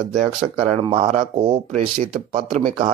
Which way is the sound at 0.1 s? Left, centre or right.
Right.